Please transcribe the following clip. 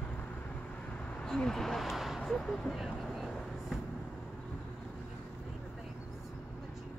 You can see that.